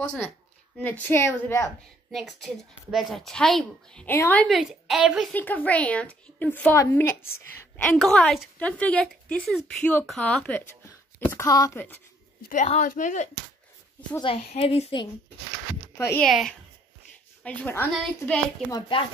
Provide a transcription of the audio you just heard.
Wasn't it? And the chair was about next to the bedside table. And I moved everything around in 5 minutes. And guys, don't forget, this is pure carpet. It's carpet. It's a bit hard to move it. This was a heavy thing. But yeah, I just went underneath the bed, get my back.